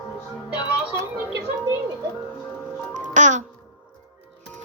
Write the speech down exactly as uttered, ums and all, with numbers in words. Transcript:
Devasa olmak yasak değil miydi? Aa.